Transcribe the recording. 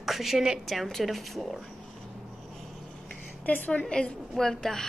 Cushion it down to the floor. This one is with the